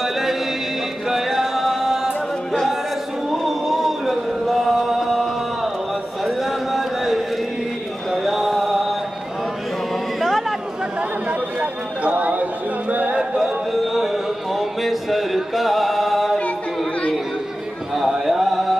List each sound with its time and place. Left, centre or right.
0.0 s music: centre
2.5 s a sound: centre
3.3 s chant: centre
6.2 s a sound: centre
8.1 s chant: centre
11.0 s chatter: right
12.9 s music: right
13.4 s music: centre
17.9 s a sound: centre